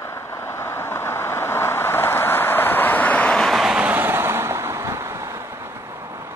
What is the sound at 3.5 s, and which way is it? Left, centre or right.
Vehicle, centre.